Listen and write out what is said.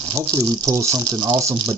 Hopefully we pull something awesome, but